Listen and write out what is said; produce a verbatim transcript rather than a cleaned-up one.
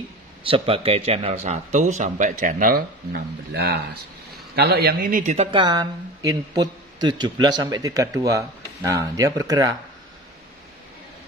sebagai channel satu sampai channel enam belas. Kalau yang ini ditekan input tujuh belas sampai tiga puluh dua, nah dia bergerak.